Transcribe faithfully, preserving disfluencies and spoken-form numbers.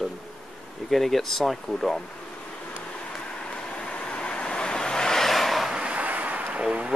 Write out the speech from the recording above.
You're going to get cycled on. Or